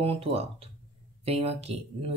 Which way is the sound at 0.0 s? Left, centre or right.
Right.